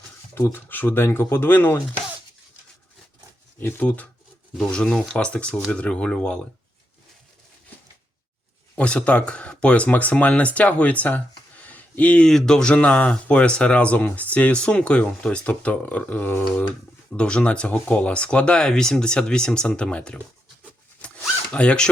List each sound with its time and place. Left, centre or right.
0.3 s speech: left
3.6 s speech: left
3.8 s speech: centre
4.5 s speech: centre
8.7 s speech: centre
11.7 s a sound: centre
12.3 s speech: centre
21.5 s speech: centre